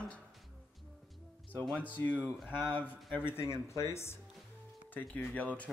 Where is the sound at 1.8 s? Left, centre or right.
Left.